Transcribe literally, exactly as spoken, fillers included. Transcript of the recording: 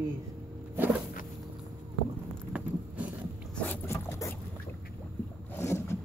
Please.